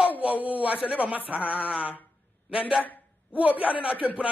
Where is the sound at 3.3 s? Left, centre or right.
Right.